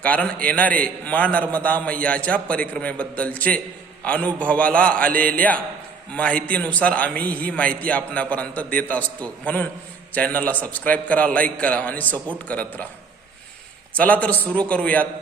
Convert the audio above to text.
कारण येणारे मा नर्मदा मैयाच्या परिक्रमेबद्दलचे अनुभवाला आलेल्या माहितीनुसार आम्ही ही माहिती आपणापर्यंत देत असतो. म्हणून चॅनलला सबस्क्राईब करा, लाईक करा आणि सपोर्ट करत राहा. चला तर सुरू करूयात.